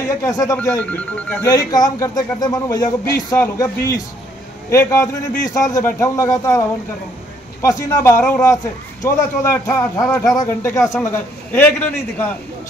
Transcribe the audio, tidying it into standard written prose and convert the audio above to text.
ये कैसे दब जाएगी? यही काम करते करते मनु भैया को 20 साल हो गया, 20। एक आदमी ने 20 साल से बैठा हूँ, लगातार हवन कर रहा हूँ, पसीना बहा रहा हूँ रात से, 14-14 18-18 घंटे के आसन लगाए, एक ने नहीं दिखा।